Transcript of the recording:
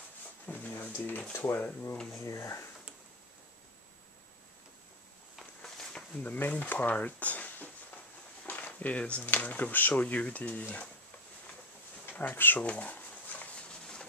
And you have the toilet room here. And the main part is, I'm going to go show you the actual.